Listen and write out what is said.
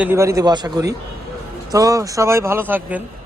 Delivery দেবো আশা করি। তো সবাই ভালো থাকবেন।